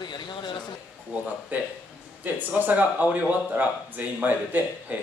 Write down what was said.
こうなって、で翼が煽り終わったら全員前出て、へ。